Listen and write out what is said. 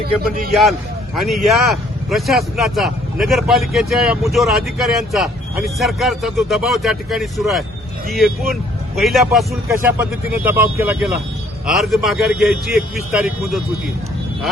म्हणजे याल आणि या प्रशासनाचा, नगरपालिकेच्या या मुजोर अधिकाऱ्यांचा आणि सरकारचा जो दबाव त्या ठिकाणी सुरू आहे की एकूण पहिल्यापासून कशा पद्धतीने दबाव केला गेला. अर्ज माघार घ्यायची 21 तारीख मुदत होती.